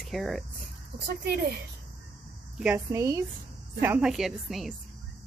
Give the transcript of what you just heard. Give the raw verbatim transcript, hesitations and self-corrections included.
Carrots. Looks like they did. You got to sneeze? Sound like you had to sneeze.